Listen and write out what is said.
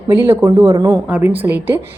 வெளியில் கொண்டு வரணும் அப்படின்னு சொல்லிட்டு.